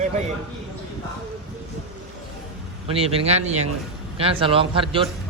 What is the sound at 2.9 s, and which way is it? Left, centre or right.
A man's voice, right.